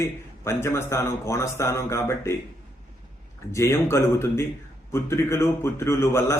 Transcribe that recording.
పంచమ స్థానం కోణస్థానం కాబట్టి జయం కలుగుతుంది. పుత్రికలు పుత్రులు వల్ల